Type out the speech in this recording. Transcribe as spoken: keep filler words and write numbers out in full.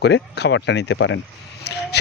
করে খাবারটা নিতে পারেন।